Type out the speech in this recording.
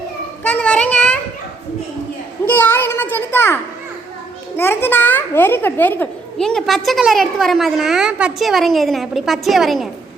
உட்காந்து வரேங்க. இங்கே யார் என்னம்மா சொல்லுத்தா? Niranjana, very good, very good. எங்க பச்சை கலர் எடுத்து வர மாதிரினா பச்சையை வரேங்க. இதுனா இப்படி பச்சையை வரேங்க.